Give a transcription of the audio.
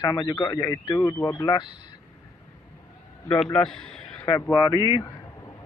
Sama juga, iaitu 12 Februari.